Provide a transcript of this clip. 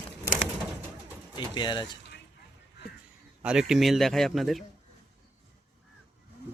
এই পেয়ার আছে। আর একটি মেল দেখাই আপনাদের।